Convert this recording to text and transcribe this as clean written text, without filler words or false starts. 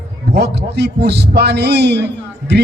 ভক্তি পুষ্পানি।